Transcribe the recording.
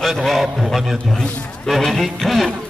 Un drap pour Amiens-Dury, Aurélie Guyot.